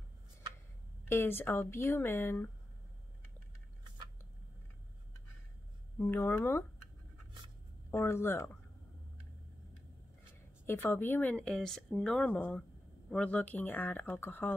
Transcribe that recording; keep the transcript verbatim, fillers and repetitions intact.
Is albumin normal or low? If albumin is normal, we're looking at alcohol.